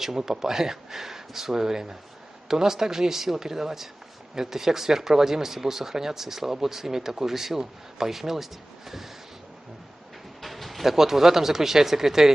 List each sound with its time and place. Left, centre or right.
0.0 s speech: centre
10.4 s speech: centre